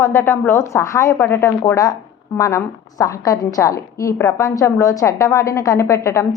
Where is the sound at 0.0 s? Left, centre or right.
Centre.